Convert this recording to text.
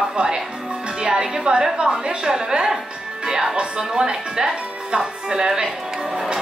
Akvariet. De er ikke bare vanlige sjøløver, de er også noen ekte danseløver.